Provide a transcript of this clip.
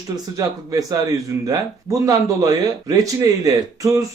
Sıcaklık vesaire yüzünden. Bundan dolayı reçine ile tuz.